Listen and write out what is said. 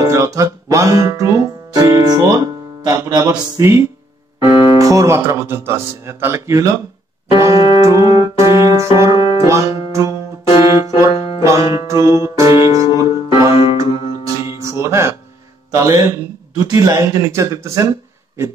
অর্থাৎ 1 2 3 4, তারপরে আবার সি 4 মাত্রা পর্যন্ত আসছে। তাহলে কি হলো? 1 2 3 4 1 2 3 4 1 2 3 4 1 2 3 4। হ্যাঁ, তাহলে দুটি লাইন যে নিচে দেখতেছেন, এই।